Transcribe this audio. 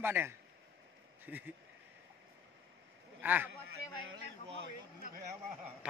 มาเนี่ย อ่ะ